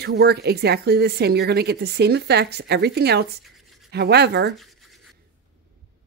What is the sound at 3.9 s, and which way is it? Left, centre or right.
Speech, right.